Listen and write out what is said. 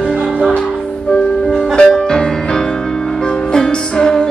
And so.